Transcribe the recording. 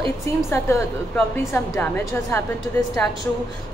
It seems that probably some damage has happened to this statue.